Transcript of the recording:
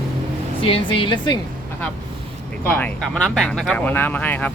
CNC Racing นะครับ ก็ ติดมาให้ กลับมาน้ำแต่งนะครับ กลับมาน้ำมาให้ครับ